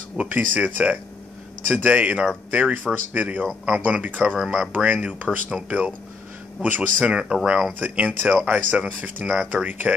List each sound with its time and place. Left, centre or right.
0.2 s speech: centre
1.8 s speech: centre
7.8 s speech: centre